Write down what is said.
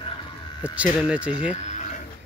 अच्छे रहने चाहिए।